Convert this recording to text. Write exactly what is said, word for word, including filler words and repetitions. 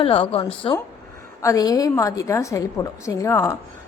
ஆர்கான்ஸும் அதே மாதிரி தான் செயல்படும், சரிங்களா?